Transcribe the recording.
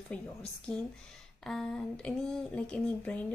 For your skin, and any brand.